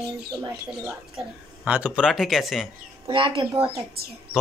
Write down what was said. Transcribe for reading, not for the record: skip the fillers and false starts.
Comment करें, बात करें। हाँ तो पराठे कैसे हैं? पराठे बहुत अच्छे।